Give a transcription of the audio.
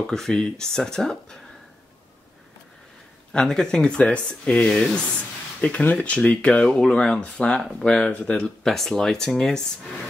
Photography setup. And the good thing with this is it can literally go all around the flat wherever the best lighting is.